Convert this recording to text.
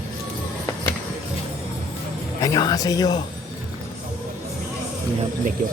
안녕하세요 นี่ครับเด็กยก